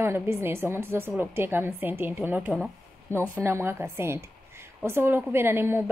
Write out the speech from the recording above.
Wano bizinesi omuntu z'osobola okuteekamu ssente entonotono n'ofunamu akasente. Osobola okubeera ne.